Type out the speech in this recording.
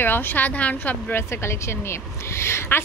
অসাধারণ সব ড্রেসের কালেকশন নিয়ে।